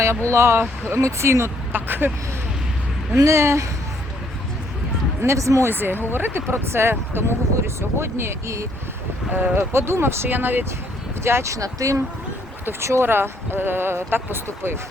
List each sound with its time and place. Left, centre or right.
0.3 s speech: right
0.6 s speech: right
1.0 s speech: right
1.7 s speech: right
3.2 s speech: right
5.2 s speech: right
5.6 s speech: right
9.3 s speech: right
9.7 s speech: right
10.2 s speech: right
11.2 s speech: right
12.8 s speech: right